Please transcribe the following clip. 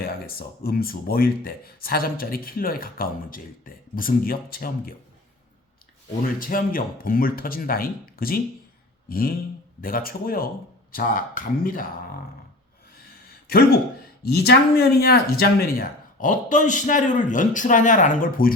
해야겠어. 음수 뭐일 때? 4점짜리 킬러에 가까운 문제일 때. 무슨 기억? 체험기억. 오늘 체험기억 본물 터진다잉. 그지? 이 내가 최고요. 자, 갑니다. 결국 이 장면이냐 이 장면이냐 어떤 시나리오를 연출하냐라는 걸 보여주고.